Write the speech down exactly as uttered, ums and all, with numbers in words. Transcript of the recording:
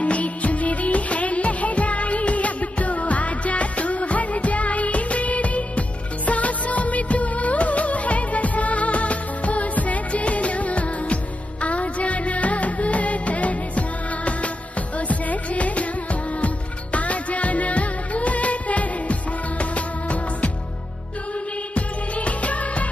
चुनरी है लहराई, अब तो आजा तू हर जाई, मेरी सांसों में तू है बसा, ओ सजना आ जाना अब तरसा, ओ सजना आ जाना अब तरसा। तूने चुनरी।